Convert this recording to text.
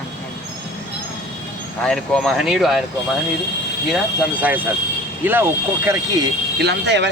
ఆయనకో మహనీయుడు, ఆయనకో మహనీయుడు, ఈయన చంద్రసాగర్ శాస్త్రి. ఇలా ఒక్కొక్కరికి వీళ్ళంతా ఎవరి